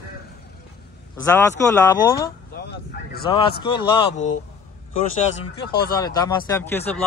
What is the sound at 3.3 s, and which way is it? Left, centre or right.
Speech, centre.